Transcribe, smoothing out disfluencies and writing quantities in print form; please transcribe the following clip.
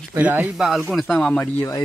Pero ahí va, algunos están amarillos.